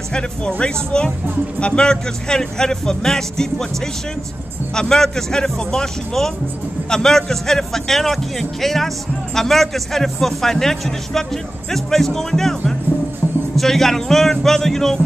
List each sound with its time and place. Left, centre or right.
0.1 s speech: centre
4.7 s speech: centre